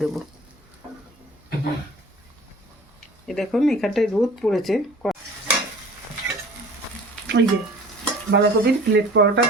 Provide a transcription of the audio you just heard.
দেবো। এ দেখুন এখানটায় রোদ পড়েছে। ওই যে বাঁধাকপির প্লেট পরোটা।